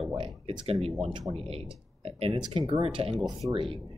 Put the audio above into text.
Away. It's going to be 128. And it's congruent to angle 3.